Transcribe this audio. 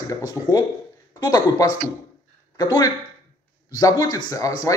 Себя пастухом. Кто такой пастух? Который заботится о своих